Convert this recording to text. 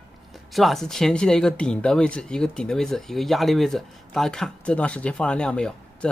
是吧？是前期的一个顶的位置，一个顶的位置，一个压力位置。大家看这段时间放了量没有？这。